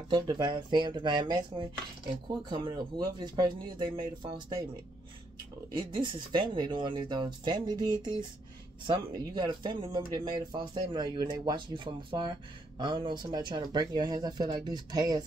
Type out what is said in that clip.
Up, divine femme, divine masculine, and court coming up. Whoever this person is, they made a false statement. This is family doing this though. Family did this. You got a family member that made a false statement on you, and they watching you from afar. I don't know, somebody trying to break in your hands. I feel like this past.